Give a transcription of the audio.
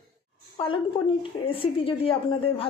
পালং পনির রেসিপি যদি আপনাদের ভালো